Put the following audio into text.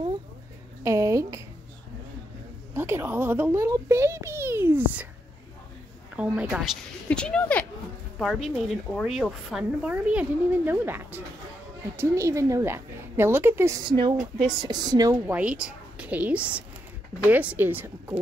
Egg. Look at all of the little babies. Oh my gosh. Did you know that Barbie made an Oreo Fun Barbie? I didn't even know that. I didn't even know that. Now look at this Snow White case. This is